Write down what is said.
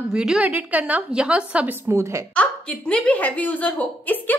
Video edit करना, यहाँ सब स्मूथ है। आप कितने भी हैवी यूजर हो, इसके